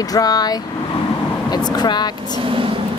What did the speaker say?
Dry, it's cracked.